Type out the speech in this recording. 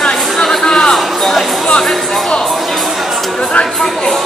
일어나갔다. 이거 겨드랑이 차고.